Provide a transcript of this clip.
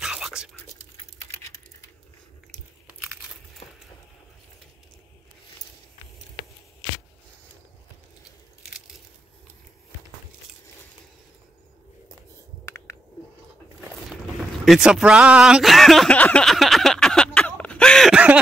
Tawag si It's a prank!